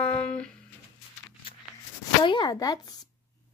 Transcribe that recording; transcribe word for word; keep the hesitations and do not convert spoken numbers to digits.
Um, so yeah, that's